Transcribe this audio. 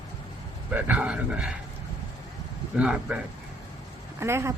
85 แล้วไง หรือ 58 อะไรคะ